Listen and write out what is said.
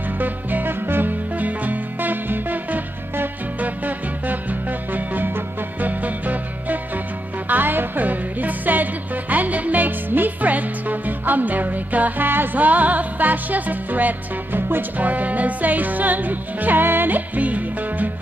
I've heard it said, and it makes me fret, America has a fascist threat. Which organization can it be?